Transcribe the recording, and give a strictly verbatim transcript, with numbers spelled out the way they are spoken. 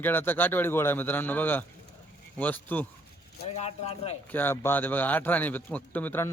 खेडाचा काठेवाडी घोडा आहे मित्रांनो. बघा वस्तू, क्या बात आहे. बघा, अठरा नाही फक्त मित्रांनो.